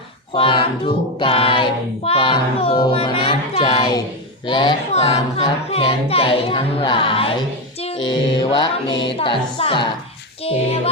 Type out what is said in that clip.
ความทุกข์กาย ความโทมนัสใจ และความคับแค้นใจทั้งหลาย เอวะเมตัสสะ เกว